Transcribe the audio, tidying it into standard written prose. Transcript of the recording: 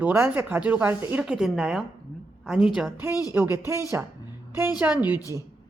노란색 가지고 갈 때 이렇게 됐나요? 아니죠. 요게 텐션. 텐션 유지.